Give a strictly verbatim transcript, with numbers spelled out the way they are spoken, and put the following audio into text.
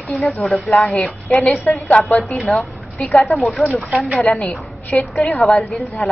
झोडपला आहे. या नैसर्गिक आपत्तीनं पिकाचं मोठं नुकसान झाल्याने शेतकरी हवालदिल झाला.